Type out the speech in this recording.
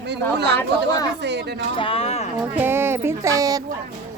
ไม่รู้หรอกรู้แต่ว่าพิเศษอะเนาะ จ้า โอเค พิเศษ